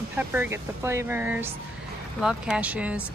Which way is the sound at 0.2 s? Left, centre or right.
Centre.